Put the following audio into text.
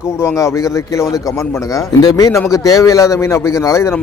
கூப்பிடுவாங்க அப்படிங்கறத கீழே வந்து கமெண்ட் பண்ணுங்க. இந்த மீன் நமக்கு தேவையில்லாத மீன் அப்படிங்கிறனால இதை நம்ம